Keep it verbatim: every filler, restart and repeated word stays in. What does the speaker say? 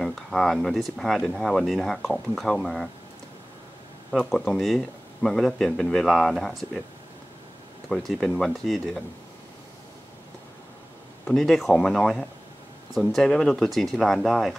อังคารวันที่ สิบห้า เดือน ห้า วันนี้นะฮะ ของเพิ่งเข้ามา ถ้าเรากดตรงนี้มันก็จะเปลี่ยนเป็นเวลานะฮะ สิบเอ็ด กดอีกทีเป็นวันที่เดือน ตัวนี้ได้ของมาน้อยฮะ สนใจแวะมาดูตัวจริงที่ร้านได้